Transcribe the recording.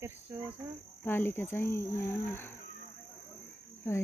पालिका चाहिँ यहाँ।